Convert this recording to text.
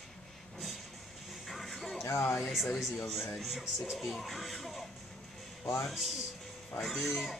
Ah, yes, that is the overhead. 6B. Blocks. 5B.